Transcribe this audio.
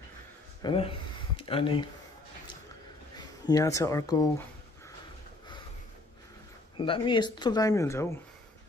होइन। अनि यहाँ छ अर्को दामी, यस्तो दामी हुन्छ हौ।